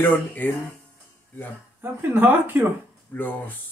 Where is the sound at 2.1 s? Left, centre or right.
Right.